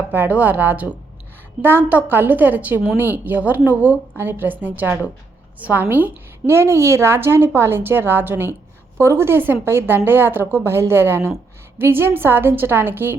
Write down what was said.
కప్పాడు ఆ రాజు. దాంతో కళ్ళు తెరిచి ముని, ఎవరు నువ్వు అని ప్రశ్నించాడు. స్వామి, నేను ఈ రాజ్యాన్ని పాలించే రాజుని. పొరుగు దేశంపై దండయాత్రకు బయలుదేరాను. విజయం సాధించటానికి.